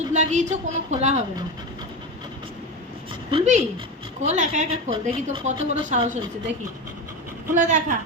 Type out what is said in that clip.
লাগিয়েছো, কোনো খোলা হবে না। খুলবি? খোল, একা একা খোল, দেখি তোর কত বড় সাহস হয়েছে, দেখি খুলে দেখা।